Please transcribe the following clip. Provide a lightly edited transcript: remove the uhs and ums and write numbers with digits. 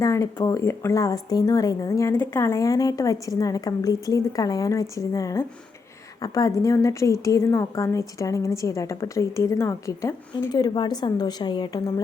ഇതാണിപ്പോൾ ഉള്ള അവസ്ഥയെന്ന് പറയുന്നത്. ഞാനിത് കളയാനായിട്ട് വച്ചിരുന്നതാണ്, കംപ്ലീറ്റ്ലി ഇത് കളയാൻ വച്ചിരുന്നതാണ്. അപ്പോൾ അതിനെ ഒന്ന് ട്രീറ്റ് ചെയ്ത് നോക്കാമെന്ന് വെച്ചിട്ടാണ് ഇങ്ങനെ ചെയ്തത് കേട്ടോ. അപ്പോൾ ട്രീറ്റ് ചെയ്ത് നോക്കിയിട്ട് എനിക്ക് ഒരുപാട് സന്തോഷമായി കേട്ടോ. നമ്മൾ.